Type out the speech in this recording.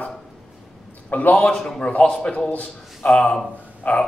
A large number of hospitals.